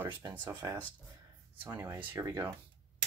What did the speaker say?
Motor spins so fast. So anyways, here we go.